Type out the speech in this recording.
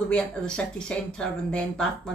The way into the city centre and then battling.